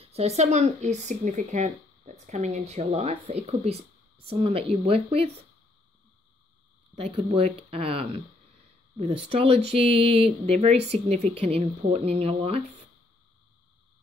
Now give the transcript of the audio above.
So someone is significant that's coming into your life. It could be someone that you work with. They could work with astrology. They're very significant and important in your life.